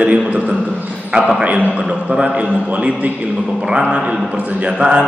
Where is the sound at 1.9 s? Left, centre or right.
Centre.